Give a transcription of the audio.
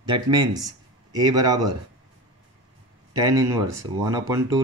That means એ બરાબર tan inverse 1 upon 2.